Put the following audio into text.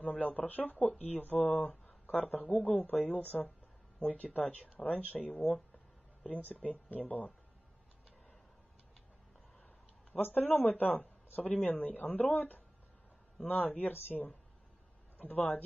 Обновлял прошивку, и в картах Google появился мультитач. Раньше его, в принципе, не было. В остальном это современный Android на версии 2.1.